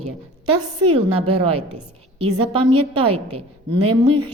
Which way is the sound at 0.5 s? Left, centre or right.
Right.